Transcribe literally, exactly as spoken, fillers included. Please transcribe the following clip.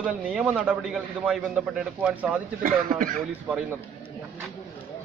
നിയമ നടപടികൾ ഇതുമായി ബന്ധപ്പെട്ട് എടുക്കുവാൻ സാധിച്ചിട്ടില്ല എന്നാണ് പോലീസ് പറയുന്നത്.